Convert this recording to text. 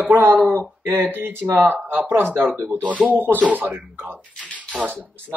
これはT1 がプラスであるということはどう保証されるのかっていう話なんですが、